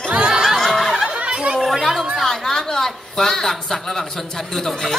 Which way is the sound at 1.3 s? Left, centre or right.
Right.